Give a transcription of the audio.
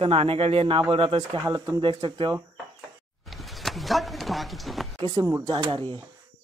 तो नहाने के लिए ना बोल रहा था, इसकी हालत तुम देख सकते हो कैसे मुरझा जा रही है।